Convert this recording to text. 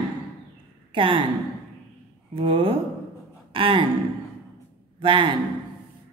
Can, V, an, van.